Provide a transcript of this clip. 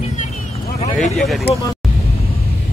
এই যে গাড়ি।